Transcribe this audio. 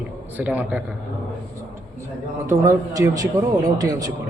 সেটা আমার কাকা। তো ওরাও টিএমসি করো, ওরাও টিএমসি করে।